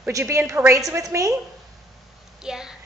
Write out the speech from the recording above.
Would you be in parades with me? Yeah.